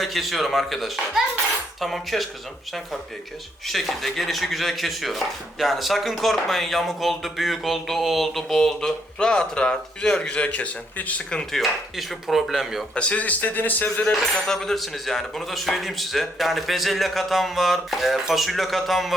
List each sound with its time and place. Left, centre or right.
0.0 s speech: centre
3.7 s speech: centre; by 11.2 s left
11.3 s dishes: centre
11.6 s speech: centre
12.9 s speech: centre
14.0 s speech: centre